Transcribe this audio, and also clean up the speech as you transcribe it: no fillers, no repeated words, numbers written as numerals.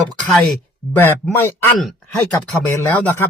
ไข่แบบไม่อั้นให้กับเขมรแล้วนะครับ